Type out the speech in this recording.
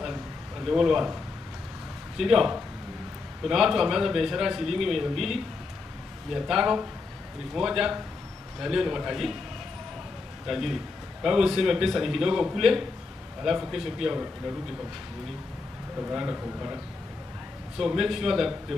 And the whole world. Si ndio? Kuna watu wameanza biashara shilingi 200, 500, 1000 na leo ni matajiri tajiri. Kwa hivyo usiseme pesa ni kidogo kule, alafu kesho pia unarudi kwa nini, kwa baranda kwa upana. So make sure that the